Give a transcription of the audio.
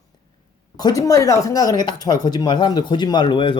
거짓말이라고 생각하는 게 딱 좋아요. 거짓말. 사람들 거짓말로 해서.